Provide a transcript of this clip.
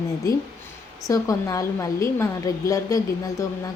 అనేది. సో కొన్నాళ్ళు మళ్ళీ మనం రెగ్యులర్గా గిన్నెలు తోమినా.